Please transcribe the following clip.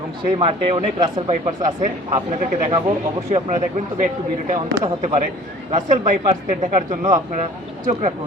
এবং সেই মাঠে অনেক রাসেল ভাইপার্স আছে, আপনাদেরকে দেখাবো, অবশ্যই আপনারা দেখবেন। তবে একটু ভিডিওটা অন্তত হতে পারে। রাসেল ভাইপার্সদের দেখার জন্য আপনারা চোখ রাখুন।